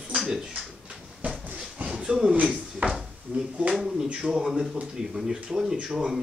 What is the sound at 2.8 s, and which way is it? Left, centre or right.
Speech, right.